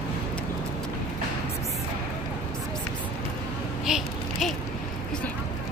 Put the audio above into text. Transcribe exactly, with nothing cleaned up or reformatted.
Hey, hey, who's there?